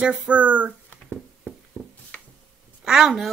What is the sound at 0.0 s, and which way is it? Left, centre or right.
Speech, centre.